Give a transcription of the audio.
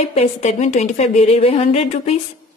Paise, that means 25 divided by 100 rupees.